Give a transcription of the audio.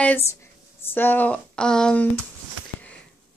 Guys, so,